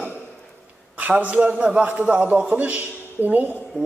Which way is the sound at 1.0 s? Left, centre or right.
Right.